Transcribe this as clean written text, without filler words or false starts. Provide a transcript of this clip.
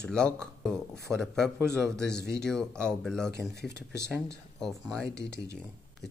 To lock. So for the purpose of this video, I'll be locking 50% of my DTG.